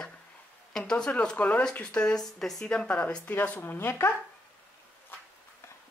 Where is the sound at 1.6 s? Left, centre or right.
Centre.